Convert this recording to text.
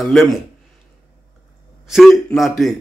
Lemon. Say na dem.